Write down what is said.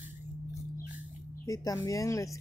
Y también les